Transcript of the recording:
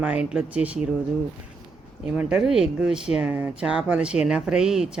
మా ఇంట్లో వచ్చేసి ఈరోజు ఏమంటారు ఎగ్ చేపల శన ఫ్రై.